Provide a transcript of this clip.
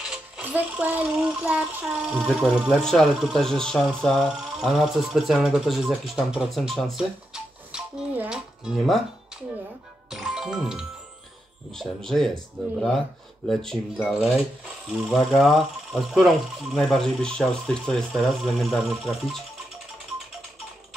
Zwykłe lub lepsze. Zwykłe lub lepsze, ale tu też jest szansa. A na coś specjalnego też jest jakiś tam procent szansy? Nie. Nie ma? Nie. Myślałem, że jest. Dobra, lecimy dalej. I uwaga, a którą najbardziej byś chciał z tych, co jest teraz, z legendarnych trafić?